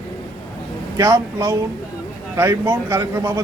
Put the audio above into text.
Camp लावून time bound कार्यक्रमामध्ये.